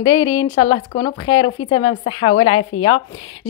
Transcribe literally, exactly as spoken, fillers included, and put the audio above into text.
دايرين؟ ان شاء الله تكونوا بخير وفي تمام الصحة والعافية.